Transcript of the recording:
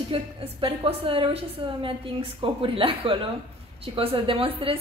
Și sper că o să reușesc să-mi ating scopurile acolo și că o să demonstrez.